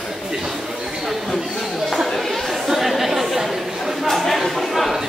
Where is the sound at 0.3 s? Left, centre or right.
Centre.